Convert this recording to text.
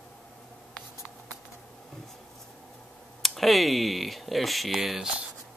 Hey, there she is.